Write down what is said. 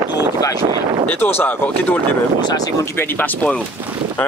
Towo ki pa jwe a. E towo sa, ki towo l ye menm? Towo sa se moun ki pèdi paspò yo.